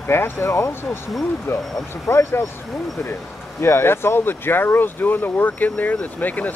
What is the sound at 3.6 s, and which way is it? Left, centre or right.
Speech, left.